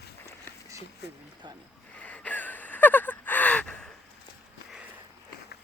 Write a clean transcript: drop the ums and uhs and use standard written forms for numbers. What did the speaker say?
Teşekkür ederim bir tane.